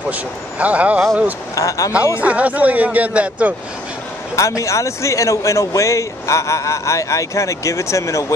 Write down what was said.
Pushing? How was he hustling and get that too? I mean, honestly, in a way, I kind of give it to him in a way.